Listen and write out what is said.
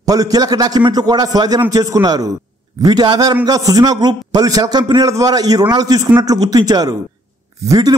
పలు కీలక డాక్యుమెంట్లు కూడా స్వాధీనం చేసుకున్నారు. వీటి ఆధారంగా సుజనా గ్రూప్ పలు షెల్ కంపెనీల ద్వారా ఈ రుణాలు తీసుకున్నట్లు గుర్తించారు. వీటిని